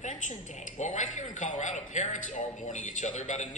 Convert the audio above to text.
Prevention Day. Well, right here in Colorado, parents are warning each other about a new